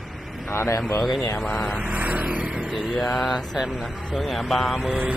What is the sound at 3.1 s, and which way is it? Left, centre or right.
Mantra, centre.